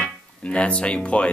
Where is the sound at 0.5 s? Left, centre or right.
Left.